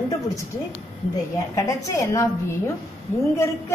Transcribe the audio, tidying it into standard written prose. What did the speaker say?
கண்டுபிடிச்சிட்டு இந்த கிடைச்ச என் ஆஃப் பியையும் இங்க இருக்க.